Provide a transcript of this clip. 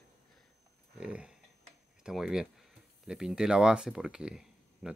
Está muy bien. Le pinté la base porque no